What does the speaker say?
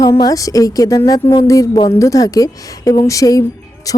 6 মাস এই কেদারনাথ মন্দির বন্ধ থাকে এবং সেই 6